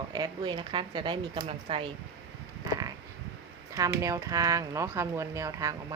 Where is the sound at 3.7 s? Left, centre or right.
Centre.